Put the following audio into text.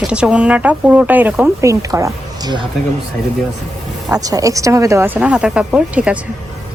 এটা হচ্ছে ওড়নাটা পুরোটা এরকম প্রিন্ট করা। হাতের কাপড় সাইডে দেওয়া আছে। আচ্ছা, এক্সট্রা ভাবে দেওয়া আছে না হাতার কাপড়, ঠিক আছে।